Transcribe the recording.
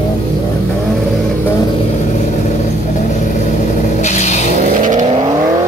(no speech)